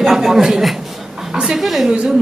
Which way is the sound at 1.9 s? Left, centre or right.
Centre.